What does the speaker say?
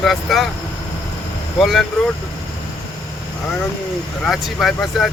রাস্তা 4 lane road, এখন রাঁচি বাইপাসে।